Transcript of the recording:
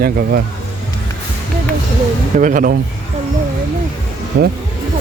ยังก่อนว่า ไม่เป็นขนม ให้เป็นขนม มันไม่ ฮะ